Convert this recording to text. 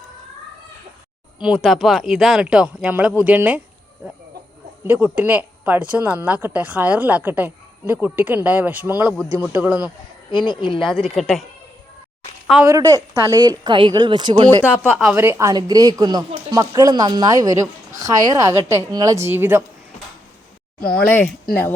മൂത്താപ്പ, ഇതാണ് കേട്ടോ നമ്മളെ പുതിയണ്ണ്. എന്റെ കുട്ടിനെ പഠിച്ചു നന്നാക്കട്ടെ, ഹയറിലാക്കട്ടെ. എന്റെ കുട്ടിക്കുണ്ടായ വിഷമങ്ങളും ബുദ്ധിമുട്ടുകളൊന്നും ഇനി ഇല്ലാതിരിക്കട്ടെ. അവരുടെ തലയിൽ കൈകൾ വെച്ചുകൊണ്ട് മൂത്താപ്പ അവരെ അനുഗ്രഹിക്കുന്നു. മക്കൾ നന്നായി വരും, ഹയറാകട്ടെ നിങ്ങളെ ജീവിതം. മോളെ.